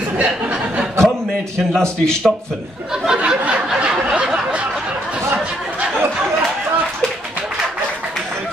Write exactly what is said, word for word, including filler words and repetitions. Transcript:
Komm, Mädchen, lass dich stopfen.